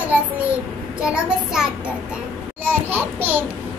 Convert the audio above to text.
जरूरत नहीं। चलो बस स्टार्ट करते हैं। कलर है पेंट।